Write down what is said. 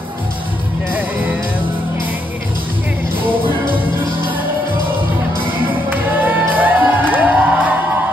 There he is.